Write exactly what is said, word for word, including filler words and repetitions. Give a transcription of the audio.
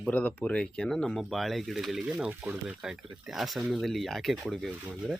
ಗೊಬ್ಬರದ ಪೂರೈಕೆಯನ್ನು ನಮ್ಮ ಬಾಳೆ ಗಿಡಗಳಿಗೆ ನಾವು ಕೊಡಬೇಕಾಗಿರುತ್ತೆ. ಆ ಸಮಯದಲ್ಲಿ ಯಾಕೆ ಕೊಡಬೇಕು ಅಂದರೆ.